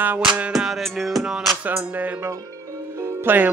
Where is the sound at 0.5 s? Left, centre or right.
Centre.